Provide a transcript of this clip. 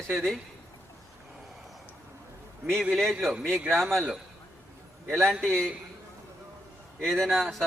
చేసేది మీ విలేజ్లో, మీ గ్రామాల్లో ఎలాంటి ఏదైనా.